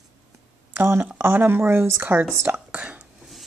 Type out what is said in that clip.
On Autumn Rose cardstock.